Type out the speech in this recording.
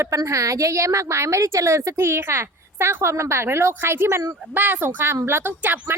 ปัญหาเยอะแยะมากมายไม่ได้เจริญสักทีค่ะ สร้างความลำบากในโลกใครที่มันบ้าสงครามเราต้องจับมัน